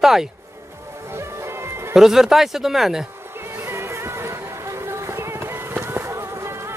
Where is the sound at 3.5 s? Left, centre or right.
Right.